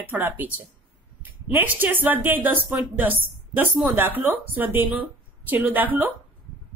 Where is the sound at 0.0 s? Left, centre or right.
Right.